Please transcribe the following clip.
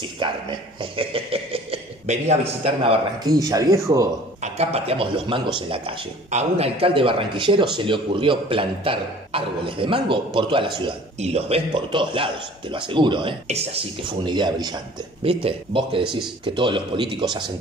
Carne. Vení a visitarme a Barranquilla, viejo. Acá pateamos los mangos en la calle. A un alcalde barranquillero se le ocurrió plantar árboles de mango por toda la ciudad. Y los ves por todos lados, te lo aseguro, ¿eh? Esa sí que fue una idea brillante. ¿Viste? Vos que decís que todos los políticos hacen